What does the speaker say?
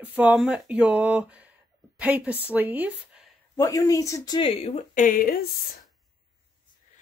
From your paper sleeve. What you need to do is